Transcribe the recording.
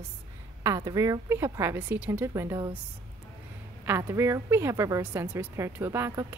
At the rear, we have privacy tinted windows. At the rear, we have reverse sensors paired to a backup